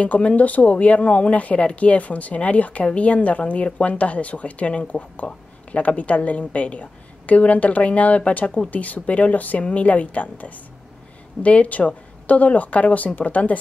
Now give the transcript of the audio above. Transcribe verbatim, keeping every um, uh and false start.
Encomendó su gobierno a una jerarquía de funcionarios que habían de rendir cuentas de su gestión en Cusco, la capital del imperio, que durante el reinado de Pachacuti superó los cien mil habitantes. De hecho, todos los cargos importantes.